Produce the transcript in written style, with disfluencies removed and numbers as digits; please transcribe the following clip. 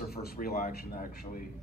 Her first real action, actually.